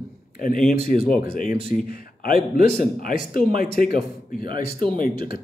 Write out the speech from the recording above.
And AMC as well, because AMC, I still might take a